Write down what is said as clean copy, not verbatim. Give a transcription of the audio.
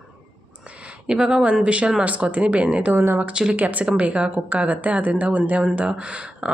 ಇವಾಗ ಒಂದು ವಿಷಲ್ ಮಾಡಿಸ್ಕೊತೀನಿ. ಇದು ನಾವು ಆ್ಯಕ್ಚುಲಿ ಕ್ಯಾಪ್ಸಿಕಮ್ ಬೇಗ ಕುಕ್ ಆಗುತ್ತೆ, ಅದರಿಂದ ಒಂದೇ ಒಂದು.